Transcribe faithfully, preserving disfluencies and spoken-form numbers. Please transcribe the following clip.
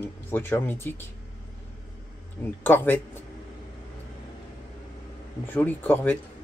Voiture mythique. Une Corvette. Une jolie Corvette.